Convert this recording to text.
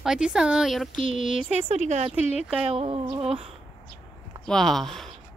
어디서 이렇게 새소리가 들릴까요? 와.